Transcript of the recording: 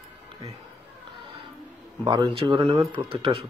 12 ইঞ্চি করে নেবেন প্রত্যেকটা।